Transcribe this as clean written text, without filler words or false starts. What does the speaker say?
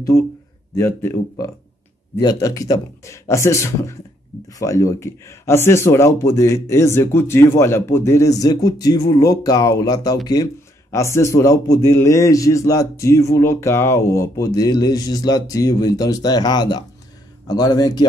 Aqui tá bom. Assessor, falhou aqui. Assessorar o poder executivo, olha, poder executivo local. Lá tá o quê? Assessorar o poder legislativo local, ó, poder legislativo. Então está errada. Agora vem aqui,